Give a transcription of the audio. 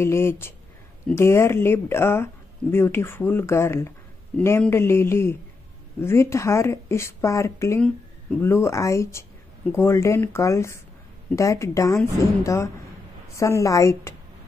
Village, there lived a beautiful girl named Lily. With her sparkling blue eyes, golden curls that dance in the sunlight.